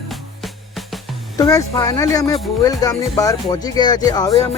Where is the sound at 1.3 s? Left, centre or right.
Centre.